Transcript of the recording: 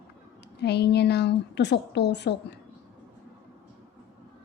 Ayaw niya ng tusok-tusok.